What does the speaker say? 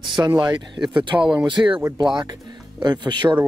Sunlight, if the tall one was here, it would block. If a shorter